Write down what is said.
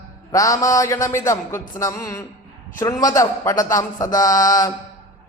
ராமாயணமிதம் கிருத்ஸ்னம் ஸ்ருண்வத படதாம் சதா.